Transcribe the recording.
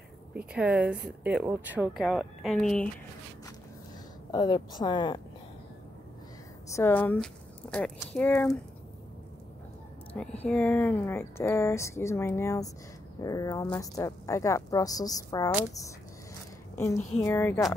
because it will choke out any other plant. So right here, right here, and right there, excuse my nails, they're all messed up. I got Brussels sprouts. In here I got